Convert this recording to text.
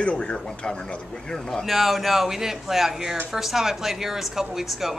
Over here at one time or another, weren't you or not? No, we didn't play out here. First time I played here was a couple weeks ago at